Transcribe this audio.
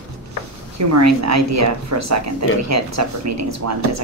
Humoring the idea for a second that we had separate meetings, one is a